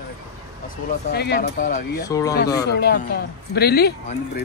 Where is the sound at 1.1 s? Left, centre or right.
Left.